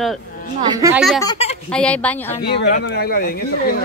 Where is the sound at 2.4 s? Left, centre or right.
Left.